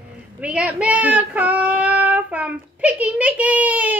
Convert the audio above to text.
We got mail call from Picky Nicky.